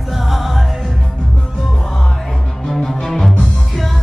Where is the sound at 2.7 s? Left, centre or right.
Centre.